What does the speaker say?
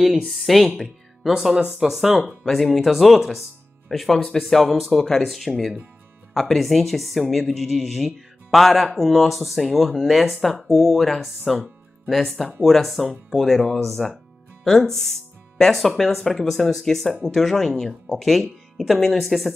Ele sempre, não só nessa situação, mas em muitas outras. Mas de forma especial vamos colocar este medo. Apresente esse seu medo de dirigir para o nosso Senhor nesta oração poderosa. Antes, peço apenas para que você não esqueça o teu joinha, ok? E também não esqueça de